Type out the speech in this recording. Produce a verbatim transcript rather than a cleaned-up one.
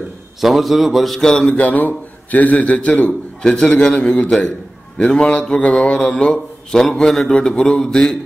సమస్యలు పరిష్కారానికి గాను చేసే చర్చలు చర్చలుగానే మిగులుతాయి. నిర్మాణాత్మక వ్యవహారాల్లో స్వల్పమైనటువంటి పురోభివృద్ధి.